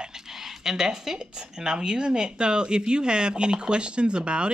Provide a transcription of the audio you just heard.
And that's it. And I'm using it. So if you have any questions about